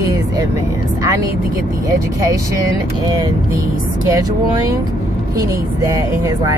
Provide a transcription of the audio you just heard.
Is advanced. I need to get the education and the scheduling. He needs that in his life.